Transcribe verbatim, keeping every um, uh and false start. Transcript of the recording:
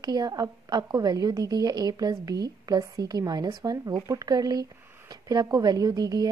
किया। अब आपको वैल्यू दी गई है a plus b plus c की माइनस वन, वो पुट कर ली। फिर आपको वैल्यू दी गई है।